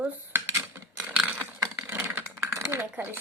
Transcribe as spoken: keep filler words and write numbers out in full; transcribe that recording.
Yine karıştırıyoruz.